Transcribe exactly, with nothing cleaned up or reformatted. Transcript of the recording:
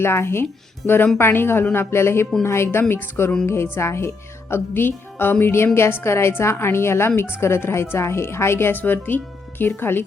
आहे. गरम पाणी घालून आपल्याला हे पुन्हा एकदा मिक्स करून घ्यायचं आहे. अगदी मीडियम गॅस करायचा आणि याला मिक्स करत राहायचं आहे. हाय गॅसवरती खीर खाली.